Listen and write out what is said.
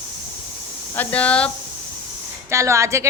અદબ. ચાલો, આજે.